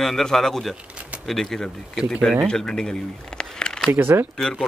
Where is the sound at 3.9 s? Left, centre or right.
Right.